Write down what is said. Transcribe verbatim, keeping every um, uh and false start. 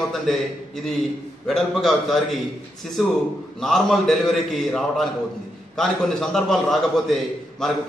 అవుతుందంటే ఇది వెడల్పుగా జరిగి శిశువు నార్మల్ డెలివరీకి రావడానికి అవుతుంది. కానీ కొన్ని సందర్భాలు రాకపోతే మనకు.